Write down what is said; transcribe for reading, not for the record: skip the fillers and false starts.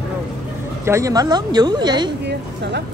Trời, gì mà lớn dữ vậy?